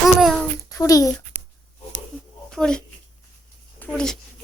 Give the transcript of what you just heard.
엄마야, 둘이에요. 둘이. 둘이.